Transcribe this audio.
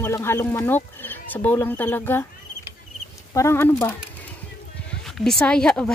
Walang halong manok. Sabaw lang talaga. Parang ano ba? Bisaya ba?